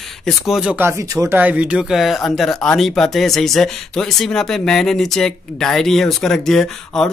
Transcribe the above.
इसको जो काफ़ी छोटा है, वीडियो के अंदर आ नहीं पाते हैं सही से, तो इसी बिना पे मैंने नीचे एक डायरी है उसको रख दिया है। और।